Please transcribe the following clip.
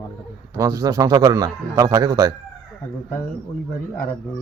তোমার সাথে সংসার করেন না? তারা থাকে কোথায়? একজন তাই ওই বাড়ি আর একজন।